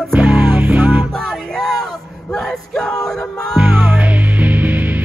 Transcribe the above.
Tell somebody else, let's go to Mars.